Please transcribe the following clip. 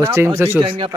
उस टीम से चूज।